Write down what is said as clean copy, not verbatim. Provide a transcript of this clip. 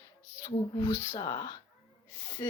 Susa.